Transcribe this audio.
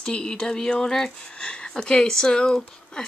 DEW owner. Okay, so I